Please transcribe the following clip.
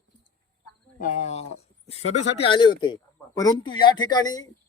सभेसाठी आले होते, परंतु या ठिकाणी.